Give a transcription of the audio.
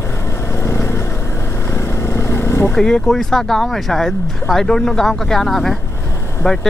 Okay, ये कोई सा गांव है शायद, I don't know गांव का क्या नाम है, बट।